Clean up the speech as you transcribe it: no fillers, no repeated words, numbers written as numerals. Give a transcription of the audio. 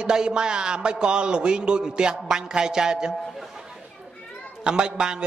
ដីមកអាម៉េចក៏ល្វីងដូចផ្ទះបាញ់ខែចែកអញ្ចឹងអាម៉េចបាន។